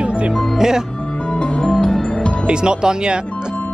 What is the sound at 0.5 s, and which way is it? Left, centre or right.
Speech, centre.